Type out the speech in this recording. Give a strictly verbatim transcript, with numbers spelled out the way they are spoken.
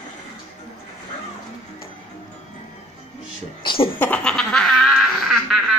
Shit.